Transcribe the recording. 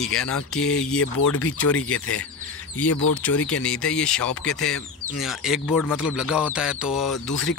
कहना कि ये बोर्ड भी चोरी के थे। ये बोर्ड चोरी के नहीं थे, ये शॉप के थे। एक बोर्ड मतलब लगा होता है तो दूसरी।